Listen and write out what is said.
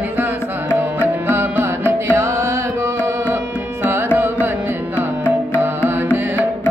साधो मन का मान त्यागो, साधो मन का मान।